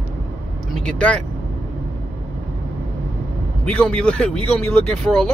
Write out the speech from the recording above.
Let me get that. We gonna be looking for a